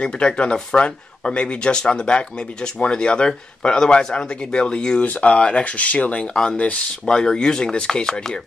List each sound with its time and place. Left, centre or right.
0.0 s speech: centre
5.0 s speech: left; by 6.6 s centre
6.6 s speech: left
7.1 s speech: centre